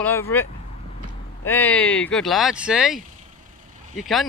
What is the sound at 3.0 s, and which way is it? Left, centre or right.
Vehicle, centre.